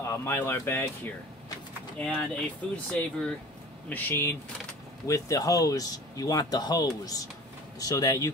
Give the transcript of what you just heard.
Mylar bag here. And a FoodSaver machine with the hose, you want the hose so that you